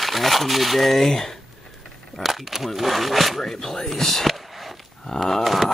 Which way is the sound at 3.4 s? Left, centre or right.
Centre.